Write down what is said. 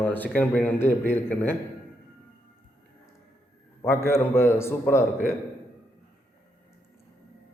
Chicken biryani வந்து எப்படி இருக்குன்னு பார்க்க ரொம்ப சூப்பராக இருக்குது.